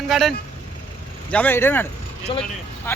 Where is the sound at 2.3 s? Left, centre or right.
Left.